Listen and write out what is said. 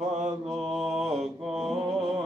Παδοκόν.